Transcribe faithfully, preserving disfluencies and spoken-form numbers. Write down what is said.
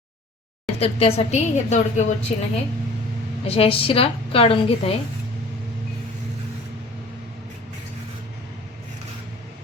तर त्यासाठी हे दोडकेवरची नाही अशा शिरा काढून घेत आहे.